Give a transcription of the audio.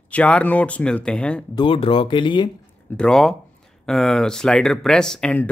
4 notes मिलते हैं, 2 draw के लिए, draw, slider press and.